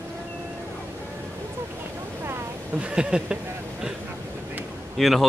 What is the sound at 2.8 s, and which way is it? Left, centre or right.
Speech, centre.